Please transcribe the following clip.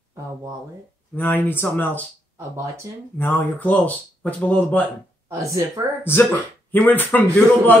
A wallet. No, you need something else. A button? No, you're close. What's below the button? A zipper? Zipper. He went from Doodlebug